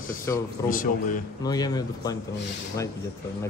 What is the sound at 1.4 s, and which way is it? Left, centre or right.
Speech, centre.